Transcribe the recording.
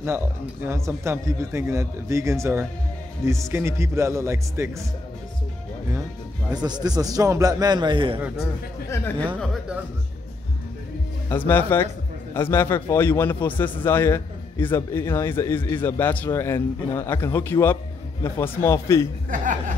Now, you know, sometimes people thinking that vegans are these skinny people that look like sticks. Yeah, this is a strong black man right here. Yeah. As a matter of fact, for all you wonderful sisters out here, he's a bachelor, and you know I can hook you up, you know, for a small fee.